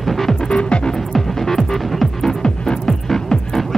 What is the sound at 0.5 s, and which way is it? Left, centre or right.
Music, left.